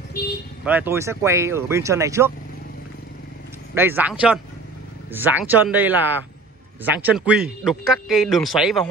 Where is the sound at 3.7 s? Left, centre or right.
Centre.